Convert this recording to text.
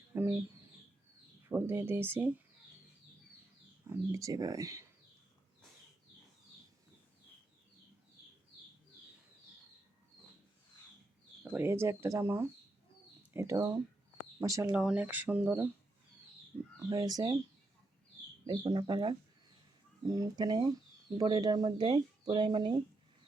আমি ফুল দিয়ে দিয়েছি। আর নিচে এভাবে। তারপর এই যে একটা জামা, এটাও মাশাআল্লাহ অনেক সুন্দর হয়েছে। দেখুন আপনারা, এখানে বডিটার মধ্যে পুরাই মানে।